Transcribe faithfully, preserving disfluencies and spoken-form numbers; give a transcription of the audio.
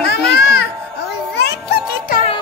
ماما، هو إزاي توتي؟